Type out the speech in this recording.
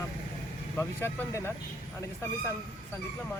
भविष्यात पण देणार. आणि जसं मी सांगितलं.